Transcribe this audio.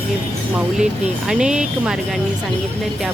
हे माऊलींनी अनेक मार्गांनी सांगितलं. त्या.